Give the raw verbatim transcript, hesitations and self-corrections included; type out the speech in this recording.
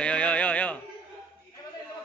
Yo yo yo yo.